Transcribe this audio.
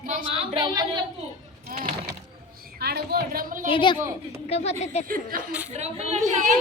డ్రమ్ములు ఆడబో, డ్రమ్ములు.